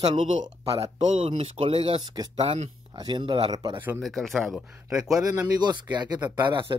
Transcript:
Saludo para todos mis colegas que están haciendo la reparación de calzado. Recuerden, amigos, que hay que tratar de hacer